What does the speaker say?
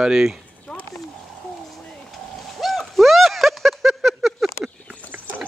Ready. Dropping away.